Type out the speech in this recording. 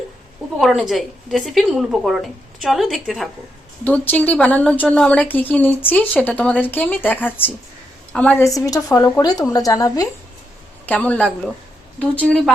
উপকরণে যাই, রেসিপির মূল উপকরণে। চলো দেখতে থাকো। দুধ চিংড়ি বানানোর জন্য আমরা কি কি নিচ্ছি সেটা তোমাদেরকে আমি দেখাচ্ছি। আমার রেসিপিটা ফলো করে তোমরা জানাবে কেমন লাগলো। দুধ চিংড়ি।